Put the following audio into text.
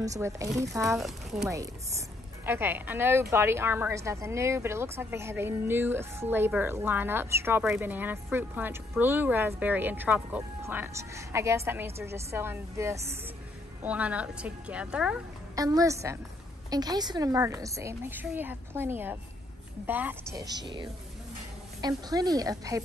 Comes with 85 plates. Okay, I know BodyArmor is nothing new, but it looks like they have a new flavor lineup. Strawberry banana, fruit punch, blue raspberry, and tropical punch. I guess that means they're just selling this lineup together. And listen, in case of an emergency, make sure you have plenty of bath tissue and plenty of paper.